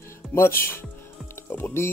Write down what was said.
Much. Double D.